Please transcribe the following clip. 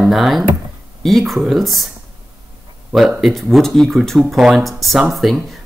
9 equals, well, it would equal 2 point something.